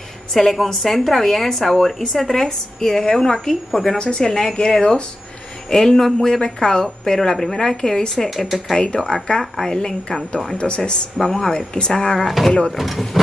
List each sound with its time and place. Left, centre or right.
0.3 s a woman's voice: centre
8.3 s speech: centre
8.7 s a woman's voice: centre
10.6 s speech: left
11.1 s speech: centre
12.2 s speech: centre